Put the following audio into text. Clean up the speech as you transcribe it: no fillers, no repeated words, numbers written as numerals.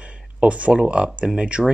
Or follow up the